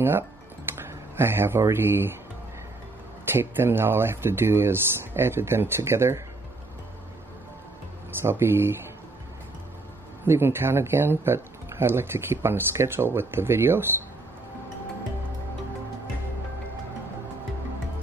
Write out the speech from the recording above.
Up. I have already taped them. Now all I have to do is edit them together. So I'll be leaving town again, but I'd like to keep on a schedule with the videos.